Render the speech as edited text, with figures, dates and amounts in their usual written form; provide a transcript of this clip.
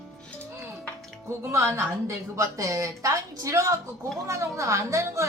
고구마는 안 돼, 그 밭에. 땅이 질어갖고 고구마 농사가 안 되는 거야.